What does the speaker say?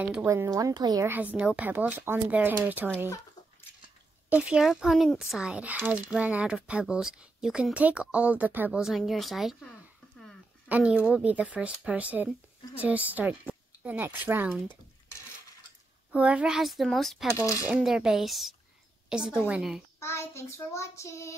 When one player has no pebbles on their territory. If your opponent's side has run out of pebbles, you can take all the pebbles on your side, and you will be the first person to start the next round. Whoever has the most pebbles in their base is the winner. Bye, thanks for watching.